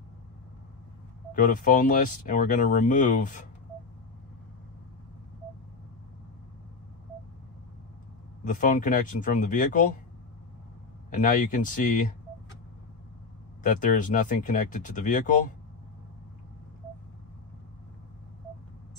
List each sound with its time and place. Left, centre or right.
1.3 s speech: left
8.5 s speech: left
11.1 s speech: left
13.6 s speech: left